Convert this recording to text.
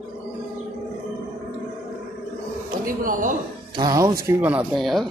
बना लो। हाँ उसकी भी बनाते हैं यार।